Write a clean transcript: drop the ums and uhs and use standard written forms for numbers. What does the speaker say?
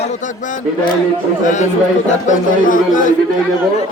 ভালো থাকবেন। বিদায় নিচ্ছি সাইদুল ভাই, সাদ্দাম ভাই, রুবেল ভাই, বিদায় নেব।